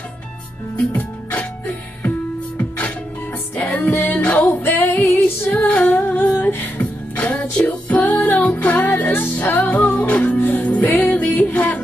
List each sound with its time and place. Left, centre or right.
0.7 s music: left
4.5 s female singing: left
5.7 s humming: left
6.8 s music: left
10.3 s music: left
10.6 s music: centre
10.9 s music: left
11.5 s a sound: left